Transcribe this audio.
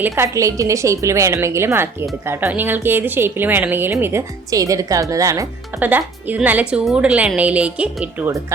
കട്ട്ലേറ്റിന്റെ ഷേപ്പിൽ വേണമെങ്കിലും ആക്കിയെടുക്കാം കേട്ടോ. നിങ്ങൾക്ക് ഏത് ഷേപ്പിൽ വേണമെങ്കിലും ഇത് ചെയ്തെടുക്കാവുന്നതാണ്. അപ്പോൾ ദാ ഇത് നല്ല ചൂടുള്ള എണ്ണയിലേക്ക് ഇട്ട് കൊടുക്കാം.